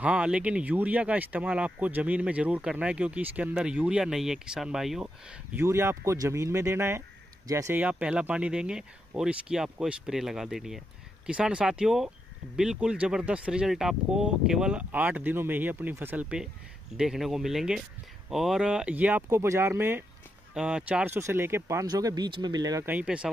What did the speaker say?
हाँ, लेकिन यूरिया का इस्तेमाल आपको ज़मीन में ज़रूर करना है, क्योंकि इसके अंदर यूरिया नहीं है किसान भाइयों। यूरिया आपको ज़मीन में देना है, जैसे ही आप पहला पानी देंगे, और इसकी आपको स्प्रे लगा देनी है। किसान साथियों, बिल्कुल ज़बरदस्त रिजल्ट आपको केवल 8 दिनों में ही अपनी फसल पे देखने को मिलेंगे। और ये आपको बाज़ार में 400 से लेके 500 के बीच में मिलेगा, कहीं पे।